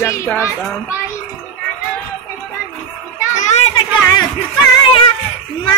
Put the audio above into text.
Такая вот крутая.